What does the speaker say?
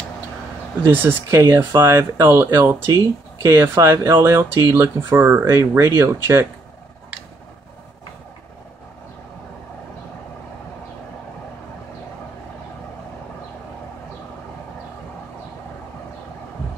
This is KF5LLT. KF5LLT looking for a radio check.